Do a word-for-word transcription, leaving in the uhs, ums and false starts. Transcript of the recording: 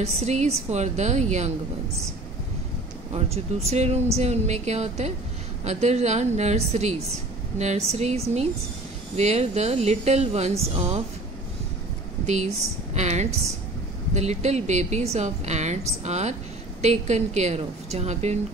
Nurseries for the young ones. और जो दूसरे rooms हैं उनमें क्या होता है? Other are nurseries. Nurseries means where the little ones of these ants, the little babies of ants are taken care of. जहाँ पे उन।